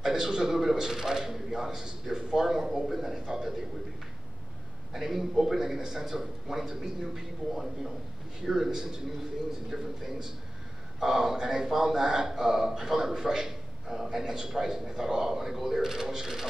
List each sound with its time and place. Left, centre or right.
0.0 s a man's voice: centre
2.9 s a man's voice: centre
4.9 s a man's voice: centre
14.9 s a man's voice: right